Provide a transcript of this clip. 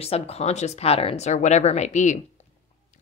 Subconscious patterns or whatever it might be.